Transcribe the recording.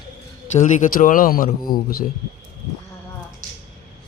જલ્દી કચરો વાળો, અમારે હું છે. હા.